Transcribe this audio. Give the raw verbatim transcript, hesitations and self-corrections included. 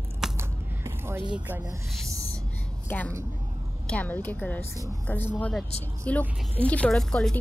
और ये colours cam camel के कलर्स हैं, कलर्स बहुत अच्छे। ये लोग इनकी प्रोडक्ट क्वालिटी।